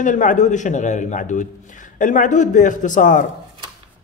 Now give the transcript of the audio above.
المعدود وشنو غير المعدود؟ المعدود باختصار.